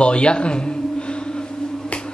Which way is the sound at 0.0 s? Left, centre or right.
Left.